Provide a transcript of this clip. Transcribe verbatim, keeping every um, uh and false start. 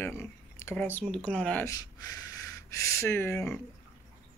Că vreau să mă duc în oraș și.